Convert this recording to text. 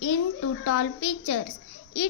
Into tall pitchers. It.